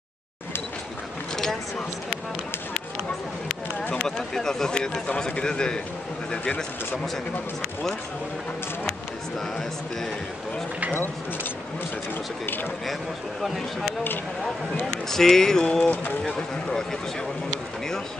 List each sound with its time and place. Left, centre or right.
1.3 s a sound: centre
3.9 s speech: centre
6.3 s speech: left
15.0 s speech: centre
15.8 s speech: left
16.3 s speech: centre